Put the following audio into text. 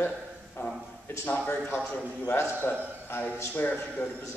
It's not very popular in the US, but I swear if you go to Brazil,